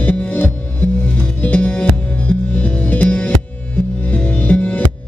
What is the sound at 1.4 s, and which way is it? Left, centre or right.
Music, left.